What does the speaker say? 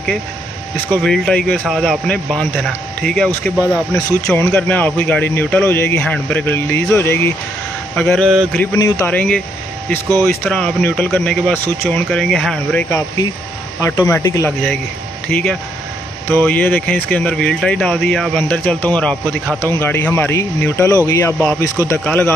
के इसको wheel tie के साथ आपने बांध देना, ठीक है। उसके बाद आपने स्विच ऑन करना है, आपकी गाड़ी न्यूट्रल हो जाएगी, hand brake release हो जाएगी। अगर ग्रिप नहीं उतारेंगे इसको, इस तरह आप न्यूट्रल करने के बाद स्विच ऑन करेंगे, हैंड ब्रेक आपकी ऑटोमेटिक लग जाएगी, ठीक है। तो ये देखें इसके अंदर व्हील टाई डाल दिया। अब अंदर चलता हूँ और आपको दिखाता हूँ गाड़ी हमारी न्यूट्रल हो गई। अब आप इसको धक्का लगा।